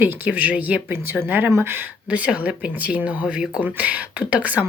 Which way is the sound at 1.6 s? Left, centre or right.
Right.